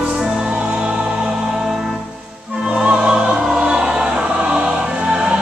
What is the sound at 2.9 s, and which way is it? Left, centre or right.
Music, centre.